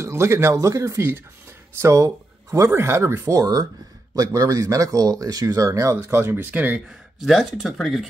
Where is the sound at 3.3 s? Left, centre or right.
Right.